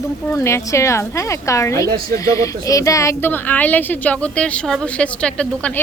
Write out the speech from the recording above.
একদম পুরো ন্যাচারাল, হ্যাঁ, কার্লিং। এটা একদম আইল্যাশের জগতের সর্বশ্রেষ্ঠ একটা দোকান।